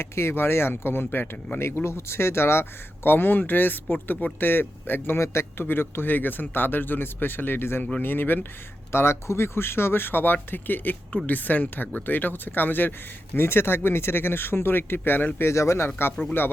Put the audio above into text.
একেবারে uncommon pattern, মানে এগুলো হচ্ছে যারা কমন ড্রেস পরতে পরতে একদমই ত্যক্ত বিরক্ত হয়ে গেছেন তাদের জন্য স্পেশালি এই ডিজাইনগুলো নিয়ে নেবেন, তারা খুবই খুশি হবে, সবার থেকে একটু ডিসেন্ট থাকবে। তো এটা হচ্ছে কামিজের নিচে থাকবে, নিচের এখানে সুন্দর একটি প্যানেল পেয়ে যাবেন। আর কাপড়গুলো আবার